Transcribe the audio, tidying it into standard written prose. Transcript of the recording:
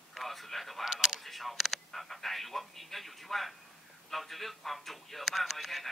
ก็สุดแล้วแต่ว่าเราจะชอบแบบไหนหรือว่าจริงๆก็อยู่ที่ว่า เราจะเลือกความจุเยอะมากน้อยแค่ไหน